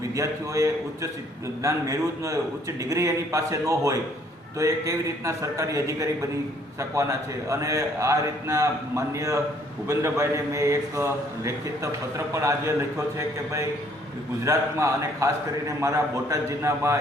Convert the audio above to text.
વિદ્યાર્થીઓએ ઉચ્ચ જ્ઞાન મેળવ્યું જ ન હોય, ઉચ્ચ ડિગ્રી એની પાસે ન હોય તો એ કેવી રીતના સરકારી અધિકારી બની શકવાના છે? અને આ રીતના માન્ય ભૂપેન્દ્રભાઈને મેં એક લેખિત પત્ર પણ આજે લખ્યો છે કે ભાઈ, ગુજરાતમાં અને ખાસ કરીને મારા બોટાદ જિલ્લામાં.